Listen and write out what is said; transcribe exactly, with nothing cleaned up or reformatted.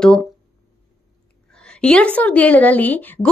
ಎರಡ್ ಸಾವಿರದ ಏಳರಲ್ಲಿ.